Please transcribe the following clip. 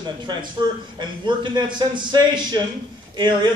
And transfer and work in that sensation area.